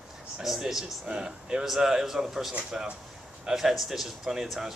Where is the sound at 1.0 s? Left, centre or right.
Centre.